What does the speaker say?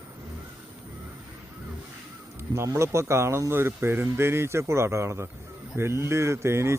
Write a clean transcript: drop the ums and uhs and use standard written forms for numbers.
നമ്മളിപ്പോൾ കാണുന്ന ഒരു പെരുന്തേനീച്ചക്കൂടാട്ടോ കാണുന്നത്. വലിയൊരു തേനീച്ച.